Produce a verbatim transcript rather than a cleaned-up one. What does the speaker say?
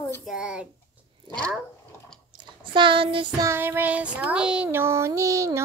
No. Sound the sirens, No. Nino, Nino.